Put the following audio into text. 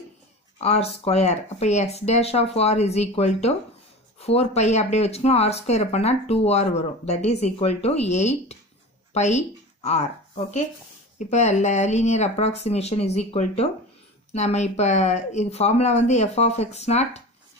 R square. அப்போ S dash of r is equal to 4 pi அப்படியே வச்சுக்கலாம். R square பண்ணால் 2r வரும். That is equal to 8 pi r. Okay, இப்போ linear approximation is equal to நம்ம இப்போ இது ஃபார்முலா வந்து F of X not.